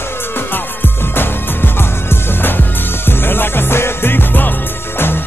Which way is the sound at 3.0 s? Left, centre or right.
Left.